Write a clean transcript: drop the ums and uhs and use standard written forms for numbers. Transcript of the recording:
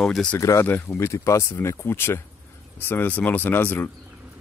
Ovdje se grade u biti pasivne kuće. Samo da se malo se naziru.